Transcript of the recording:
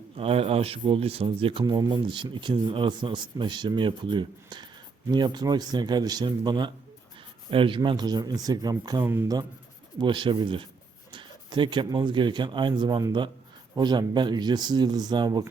Eğer aşık olduysanız yakın olmanız için ikinizin arasına ısıtma işlemi yapılıyor. Bunu yaptırmak isteyen kardeşlerim bana Ercüment Hocam Instagram kanalından ulaşabilir. Tek yapmanız gereken aynı zamanda hocam ben ücretsiz yıldızname bakımı